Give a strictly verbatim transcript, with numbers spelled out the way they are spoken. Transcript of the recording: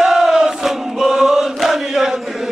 Sumbuldan.